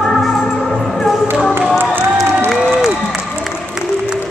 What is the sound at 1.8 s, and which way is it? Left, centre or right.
Run, right.